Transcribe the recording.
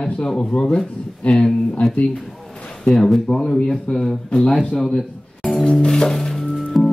Lifestyle of Robert, and I think, yeah, with Baller we have a lifestyle that.